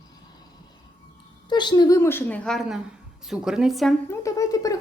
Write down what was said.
Тож невимушена, гарна цукорниця. Ну, давайте переходимо.